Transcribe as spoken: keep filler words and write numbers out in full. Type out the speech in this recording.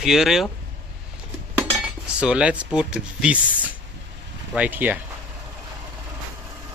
Fuel rail. So let's put this right here.